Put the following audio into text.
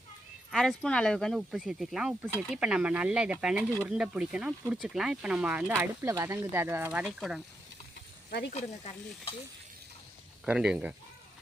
அரை ஸ்பூன் அளவுக்கு வந்து உப்பு சேர்த்துக்கலாம். உப்பு சேர்த்து இப்போ நம்ம நல்லா இதை பிணைஞ்சு உருண்டை பிடிக்கணும், பிடிச்சிக்கலாம். இப்போ நம்ம வந்து அடுப்பில் வதங்குது, அதை வதக்கிடணும். வதக்கி விடுங்க கரண்டி வச்சுட்டு. கரண்டி எங்க?